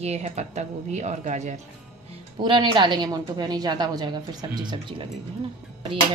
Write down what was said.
ये है पत्ता गोभी और गाजर। पूरा नहीं डालेंगे मोन्टू भैया, नहीं ज़्यादा हो जाएगा फिर सब्जी सब्जी लगेगी, है ना। और ये है।